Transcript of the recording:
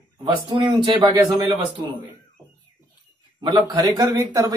વસ્તુની ઊંચાઈ ભાગ્યા સમય એટલે વસ્તુનો વેગ. મતલબ ખરેખર વેગ.